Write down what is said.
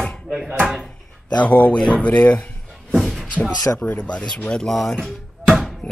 That hallway over there is gonna be separated by this red line.